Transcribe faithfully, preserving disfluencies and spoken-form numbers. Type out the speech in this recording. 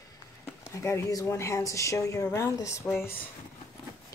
I gotta use one hand to show you around this place.